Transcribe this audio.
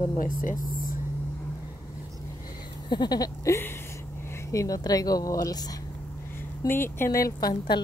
Nueces. Y no traigo bolsa, ni en el pantalón.